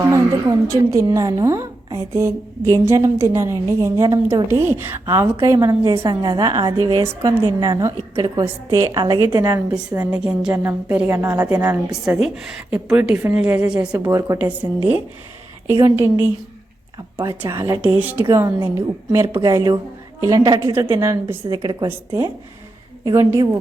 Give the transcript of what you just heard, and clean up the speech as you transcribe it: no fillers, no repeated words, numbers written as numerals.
అయితే కొంచెం తిన్నాను. అయితే గింజన్నం తిన్నానండి. గింజన్నంతో ఆవకాయ మనం చేసాం కదా, అది వేసుకొని తిన్నాను. ఇక్కడికి వస్తే అలాగే తినాలనిపిస్తుంది అండి. గింజన్నం పెరుగన్నం అలా తినాలనిపిస్తుంది. ఎప్పుడు టిఫిన్లు చేసి చేసి బోర్ కొట్టేసింది. ఇగోంటండి, అబ్బా చాలా టేస్ట్గా ఉందండి. ఉప్పు మిరపకాయలు ఇలాంటి వాటితో తినాలనిపిస్తుంది ఇక్కడికి వస్తే. ఇగోండి.